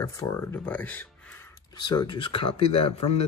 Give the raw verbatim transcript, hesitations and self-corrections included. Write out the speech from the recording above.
For our device. So just copy that from the